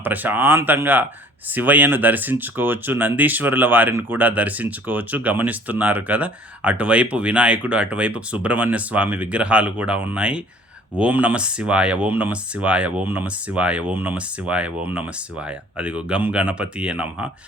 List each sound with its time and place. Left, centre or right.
0.0 s speech: centre